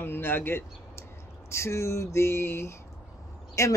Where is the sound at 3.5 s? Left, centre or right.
Left.